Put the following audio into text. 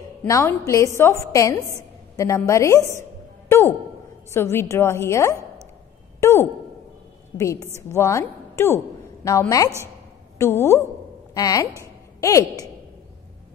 Now in place of tens, the number is 2. So we draw here 2 beads. 1, 2. Now match 2 and 8.